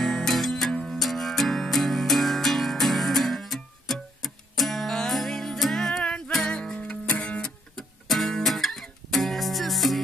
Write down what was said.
I've been there and back just to see.